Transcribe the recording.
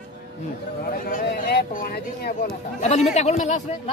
ᱮ ᱵᱟᱹᱞᱤ ᱢᱤᱫᱴᱟᱝ ᱜᱳᱞ ᱢᱮ ᱞᱟᱥᱴ ᱨᱮ᱾